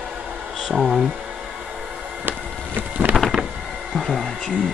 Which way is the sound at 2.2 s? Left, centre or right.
Right.